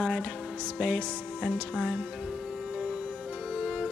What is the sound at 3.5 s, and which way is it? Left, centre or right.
Music, right.